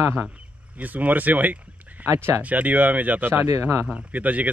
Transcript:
हाँ हाँ इस उम्र से मैं शादी विवाह में जाता था। शादी, हाँ हाँ। पिताजी के।